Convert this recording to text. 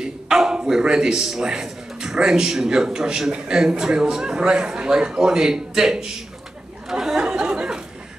Up wi ready slecht, trenchin your gushing entrails bricht like ony ditch.